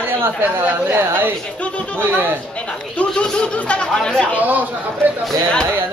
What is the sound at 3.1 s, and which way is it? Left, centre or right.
Speech, centre.